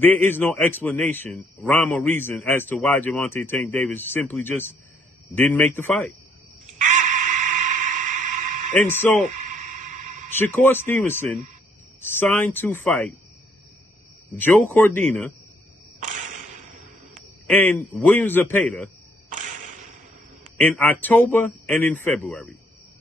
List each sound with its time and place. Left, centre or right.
0.0 s a man's voice: centre
6.8 s a sound: right
8.7 s a man's voice: centre
9.4 s a sound: right
10.3 s a man's voice: centre
14.3 s a man's voice: centre
16.0 s whip: right
17.5 s a man's voice: centre
19.2 s a sound: right
20.5 s a man's voice: centre